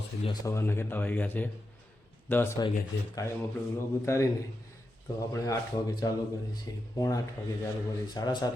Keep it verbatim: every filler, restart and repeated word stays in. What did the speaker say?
જો સવારના કેટલા વાગ્યા છે? દસ વાગ્યા છે. કાયમ આપણે વ્લોગ ઉતારીને તો આપણે આઠ વાગે ચાલુ કરીએ છીએ, પોણા આઠ વાગે ચાલુ કરીએ, સાડા સાત.